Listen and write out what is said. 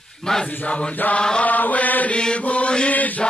Maze ijambo ryawe riguhisha.